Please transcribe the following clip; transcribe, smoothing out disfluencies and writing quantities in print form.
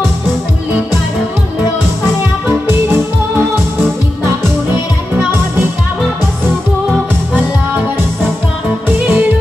Uli ka naman lo, kaya pagpili mo. Inta ko neno, di ka mapasubo. Alaga sa.